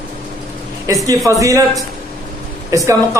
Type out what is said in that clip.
इसकी फजीलत, इसका।